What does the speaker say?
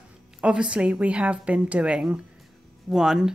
Obviously, we have been doing one.